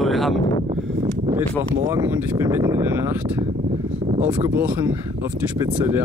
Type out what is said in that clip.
Wir haben Mittwochmorgen und ich bin mitten in der Nacht aufgebrochen auf die Spitze der